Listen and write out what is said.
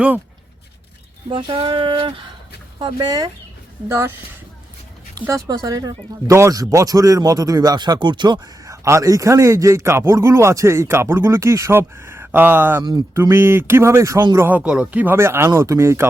বছর হবে 10 বছর এরকম হবে। 10 বছরের মতো তুমি ব্যবসা করছো। আর এইখানে যে কাপড়গুলো আছে, এই কাপড়গুলো কি সব তুমি কিভাবে সংগ্রহ করো, কিভাবে আনো তুমি এই?